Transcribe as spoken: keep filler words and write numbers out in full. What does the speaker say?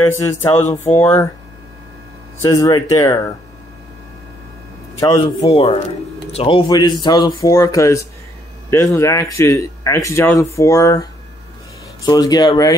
It says two thousand four. It says it right there. two thousand four. So hopefully this is two thousand four, because this one's actually actually two thousand four. So let's get ready.